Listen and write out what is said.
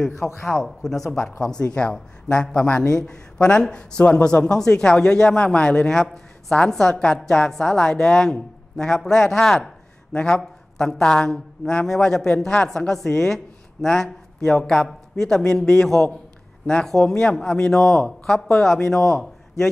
คร่าวๆคุณสมบัติของซีแคลนะประมาณนี้ เพราะนั้นส่วนผสมของซีแคลเยอะแยะมากมายเลยนะครับ สารสกัดจากสาหร่ายแดงนะครับ แร่ธาตุนะครับต่างๆนะไม่ว่าจะเป็นธาตุสังกะสีนะเกี่ยวกับวิตามิน B6 นะโครเมียมอะมิโน copper อะมิโน